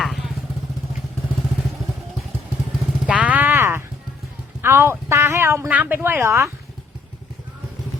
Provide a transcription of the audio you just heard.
จ้า เอาตาให้เอาน้ำไปด้วยเหรอ?